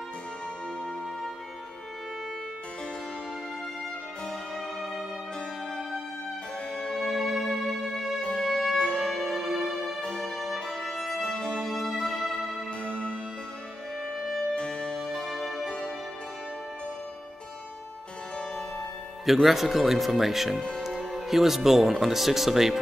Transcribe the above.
Biographical information. He was born on the 6th of April.